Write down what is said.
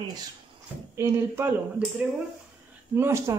Es en el palo de trébol no está.